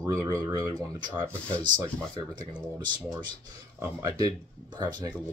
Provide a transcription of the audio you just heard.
Really, really, really wanted to try it because like my favorite thing in the world is s'mores. I did perhaps make a little